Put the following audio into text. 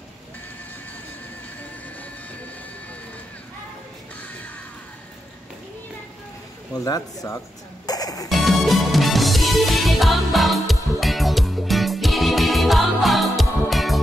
Well, that sucked.